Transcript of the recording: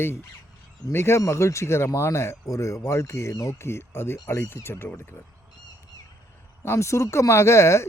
மிக மகிழ்ச்சிகரமான ஒரு வாழ்க்கையை நோக்கி அது அழைத்து சென்று விடுகிறது. நாம் சுருக்கமாக